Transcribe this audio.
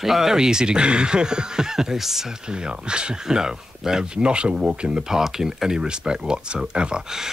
They're very easy to get. They certainly aren't. No, they're not a walk in the park in any respect whatsoever.